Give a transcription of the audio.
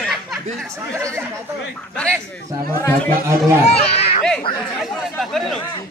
Sama Bapak Anwar.